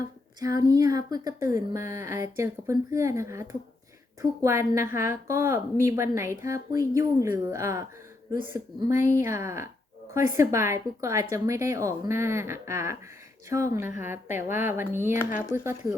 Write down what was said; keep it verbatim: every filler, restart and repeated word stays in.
เช้านี้นะคะปุ้ยก็ตื่นมาเจอกับเพื่อนๆนะคะทุก ทุกวันนะคะก็มีวันไหนถ้าปุ้ยยุ่งหรือเอ่อรู้สึกไม่อ่าค่อยสบายปุ้ยก็อาจจะไม่ได้ออกหน้าอ่าช่องนะคะ แต่ว่าวันนี้นะคะปุ้ยก็ถือ